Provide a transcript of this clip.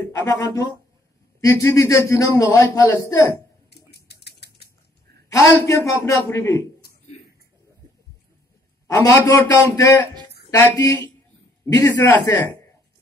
Ama khan tu prithibi te junam nohoi bhal ase de. Bhalke bhabna kuribi. Ama toh town te tate minister ase.